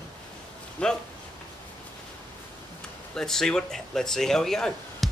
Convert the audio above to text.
Well, let's see how we go.